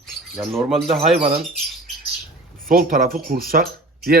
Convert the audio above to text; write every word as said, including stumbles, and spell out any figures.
Yani normalde hayvanın sol tarafı kursak, diğer